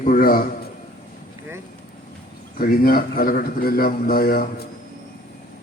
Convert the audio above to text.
പുഴ കഴിഞ്ഞ കാലഘട്ടത്തിലെല്ലാം ഉണ്ടായ.